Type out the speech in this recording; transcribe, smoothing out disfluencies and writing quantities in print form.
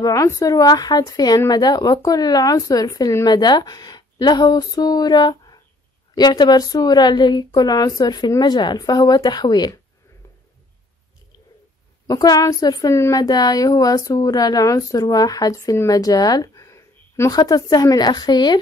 عنصر واحد في المدى، وكل عنصر في المدى له صورة، يعتبر صورة لكل عنصر في المجال، فهو تحويل. وكل عنصر في المدى هو صورة لعنصر واحد في المجال. المخطط السهم الأخير.